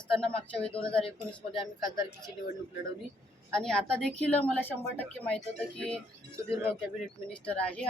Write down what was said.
असताना मागच्या वेळी 2019मध्ये आम्ही खासदारकीची निवडणूक लढवली आणि आता देखील मला 100% माहीत होतं की सुधीरभाऊ कॅबिनेट मिनिस्टर आहे.